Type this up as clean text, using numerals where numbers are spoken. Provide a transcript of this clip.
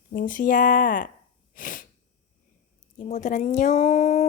맹수야, 이모들 안녕.